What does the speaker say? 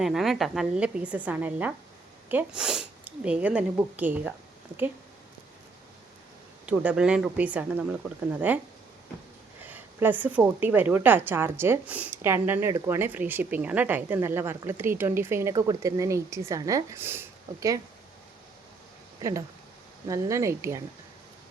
ആണ് കേട്ടോ. നല്ല പീസസ് ആണ് എല്ലാം. ഓക്കെ, വേഗം തന്നെ ബുക്ക് ചെയ്യുക. ഓക്കെ, 299 റുപ്പീസാണ് നമ്മൾ കൊടുക്കുന്നത്. പ്ലസ് 40 വരും കേട്ടോ ചാർജ്. രണ്ടെണ്ണം എടുക്കുവാണെങ്കിൽ ഫ്രീ ഷിപ്പിംഗ് ആണ് കേട്ടോ. ഇത് നല്ല വർക്കുള്ള 325-നൊക്കെ കൊടുത്തിരുന്ന നൈറ്റീസാണ്. ഓക്കെ, കണ്ടോ, നല്ല നൈറ്റിയാണ്.